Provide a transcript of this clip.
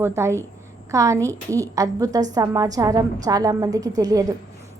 పోతాయి. కానీ ఈ అద్భుత సమాచారం చాలామందికి తెలియదు.